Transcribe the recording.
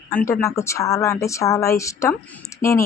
అంటే నాకు చాలా అంటే చాలా ఇష్టం. నేను.